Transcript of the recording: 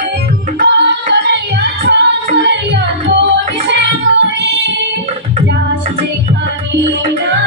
যাস যেখানে।